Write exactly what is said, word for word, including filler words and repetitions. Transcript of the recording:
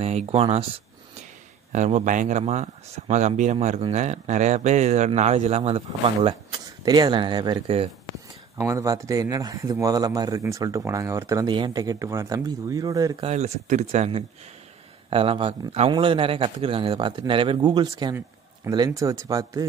இக்வானாஸ். அது ரொம்ப பயங்கரமாக செம கம்பீரமாக இருக்குங்க. நிறையா பேர் இதோட நாலேஜ் இல்லாமல் வந்து பார்ப்பாங்கள்ல, தெரியாதுல்ல நிறையா பேருக்கு. அவங்க வந்து பார்த்துட்டு என்னடா இது முதல்ல மாதிரி இருக்குன்னு சொல்லிட்டு போனாங்க. ஒருத்தர் வந்து ஏன்ட்ட கேட்டு போனார், தம்பி இது உயிரோடு இருக்கா இல்லை செத்துருச்சான்னு. அதெல்லாம் பார்க்க அவங்களும் இது நிறையா கற்றுக்கிருக்காங்க. இதை பார்த்துட்டு நிறைய பேர் கூகுள் ஸ்கேன் அந்த லென்ஸை வச்சு பார்த்து.